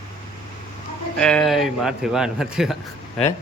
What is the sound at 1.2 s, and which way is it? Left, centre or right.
Speech, centre.